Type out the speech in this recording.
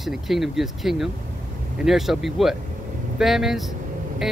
And kingdom against kingdom. And there shall be what? Famines.